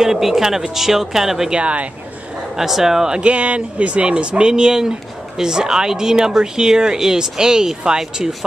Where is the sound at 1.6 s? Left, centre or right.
Right.